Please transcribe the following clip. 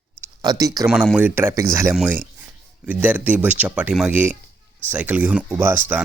अतिक्रमणामुळे traffic झाल्यामुळे विद्यार्थी बसच्या पाठीमागे सायकल घेऊन उभा असताना.